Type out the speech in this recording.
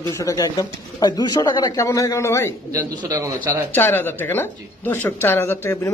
200 টাকা একদম। ভাই 200 টাকাটা কেমন হয়ে গেল না ভাই? 200 টাকা না, 4000 টাকা না? দর্শক 4000 টাকা।